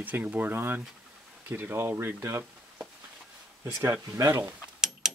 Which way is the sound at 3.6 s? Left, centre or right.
Right.